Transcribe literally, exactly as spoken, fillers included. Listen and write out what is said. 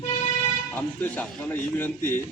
आमचं शासनाला ही विनंती आहे.